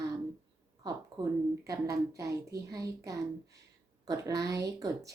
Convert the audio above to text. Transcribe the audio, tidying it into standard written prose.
ม ขอบคุณกำลังใจที่ให้กัน กดไลค์ กด